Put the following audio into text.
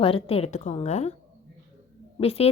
வறுத்து எடுத்துக்கோங்க. இப்படி.